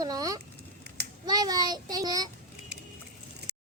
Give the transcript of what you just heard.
Bye bye. Thank you.